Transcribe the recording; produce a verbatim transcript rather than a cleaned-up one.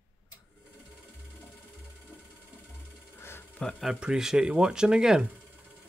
But I appreciate you watching again.